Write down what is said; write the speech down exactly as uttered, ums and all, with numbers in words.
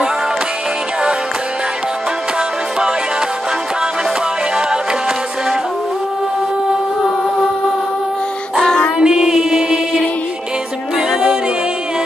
Are we young tonight? I'm coming for ya, I'm coming for ya, 'cause all I need is a beauty.